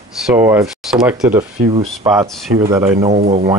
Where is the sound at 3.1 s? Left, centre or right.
Right.